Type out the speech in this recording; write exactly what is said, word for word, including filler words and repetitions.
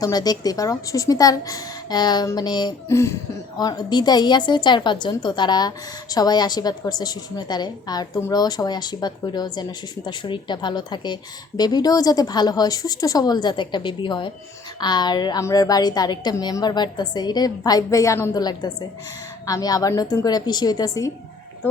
তোমরা দেখতেই পারো সুস্মিতার মানে দিদাই আছে চার পাঁচজন, তো তারা সবাই আশীর্বাদ করছে সুস্মিতারে। আর তোমরাও সবাই আশীর্বাদ করো যেন সুস্মিতার শরীরটা ভালো থাকে, বেবিটাও যাতে ভালো হয়, সুস্থ সবল যাতে একটা বেবি হয়। আর আমরা বাড়িতে আরেকটা মেম্বার বাড়তেছে, এটা ভাই ভাই আনন্দ লাগতেছে। আমি আবার নতুন করে পিসি হইতাছি। তো।